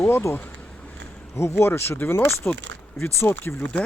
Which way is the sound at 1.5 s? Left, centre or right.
Left.